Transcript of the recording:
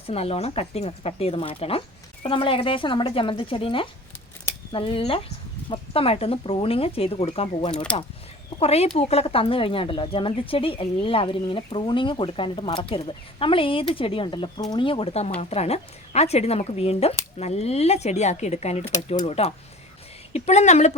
നല്ലോണം കട്ടിങ് ഒക്കെ കട്ട് ചെയ്ത് മാറ്റണം. അപ്പോൾ നമ്മൾ ഏകദേശം നമ്മുടെ ജമന്തി ചെടീനെ നല്ല മൊത്തമായിട്ടൊന്ന് പ്രൂണിങ് ചെയ്ത് കൊടുക്കാൻ പോവുകയാണ് കേട്ടോ. അപ്പോൾ കുറേ പൂക്കളൊക്കെ തന്നു കഴിഞ്ഞാണ്ടല്ലോ ജമന്തി ചെടി എല്ലാവരും ഇങ്ങനെ പ്രൂണിങ് കൊടുക്കാനായിട്ട് മറക്കരുത്. നമ്മൾ ഏത് ചെടിയുണ്ടല്ലോ പ്രൂണിങ് കൊടുത്താൽ മാത്രമാണ് ആ ചെടി നമുക്ക് വീണ്ടും നല്ല ചെടിയാക്കി എടുക്കാനായിട്ട് പറ്റുള്ളൂ കേട്ടോ. ഇപ്പോഴും നമ്മൾ